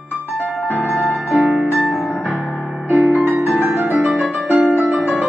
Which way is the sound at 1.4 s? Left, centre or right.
Right.